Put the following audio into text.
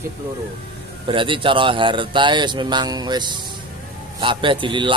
Sip loro. Berarti cara harta wis memang wis kabeh.